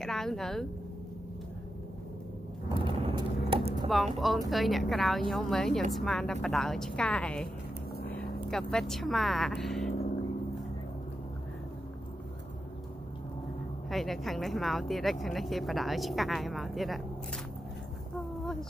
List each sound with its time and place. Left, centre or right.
0.0 s speech: centre
2.7 s a sound: centre
3.4 s typing: right
3.9 s speech: centre
13.8 s speech: centre